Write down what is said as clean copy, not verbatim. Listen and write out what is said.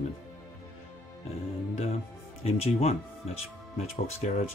And MG1, Matchbox Garage